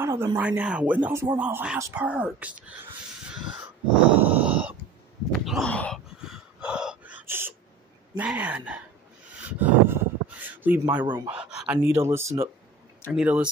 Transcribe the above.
Of them right now, and those were my last perks. Man. Leave my room. I need to listen.